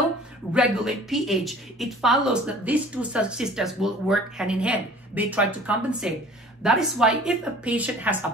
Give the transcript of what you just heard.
Regulate pH. It follows that these two systems will work hand in hand. They try to compensate. That is why if a patient has a